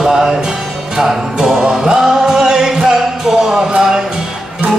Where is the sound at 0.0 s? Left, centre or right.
Centre.